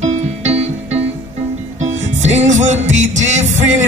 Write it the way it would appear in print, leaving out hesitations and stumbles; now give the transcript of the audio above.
Things would be different.